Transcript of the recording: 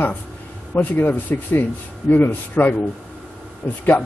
Once you get over 6 inch, you're going to struggle. It's gut.